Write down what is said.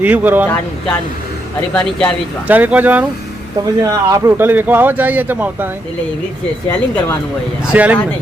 એવું કરવાનું? ચાનું, હરીફાની ચા વેચવા. ચા વેચવા જવાનું? તો પછી આપણે હોટલે વેચવા આવો, ચા ચમ આવતા નહીં? એટલે એવી રીતે સેલિંગ કરવાનું હોય યાર. સેલિંગ. ચા નહીં.